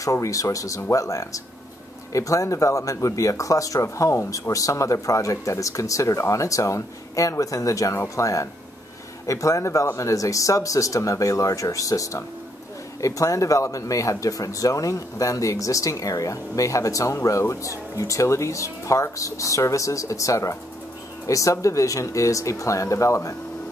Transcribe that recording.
Resources and wetlands. A planned development would be a cluster of homes or some other project that is considered on its own and within the general plan. A planned development is a subsystem of a larger system. A planned development may have different zoning than the existing area, may have its own roads, utilities, parks, services, etc. A subdivision is a planned development.